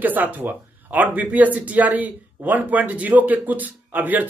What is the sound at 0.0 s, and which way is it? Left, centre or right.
Speech, right.